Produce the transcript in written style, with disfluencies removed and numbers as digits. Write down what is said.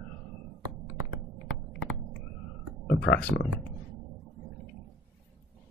Approximately.